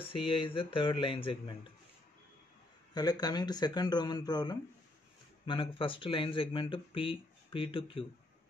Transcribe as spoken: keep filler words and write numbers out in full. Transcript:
C A is the third line segment. అలాగే coming to second Roman problem, మనకు first line segment P P to Q.